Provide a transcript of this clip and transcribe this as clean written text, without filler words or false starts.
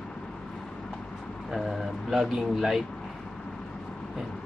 Vlogging light. Ayan.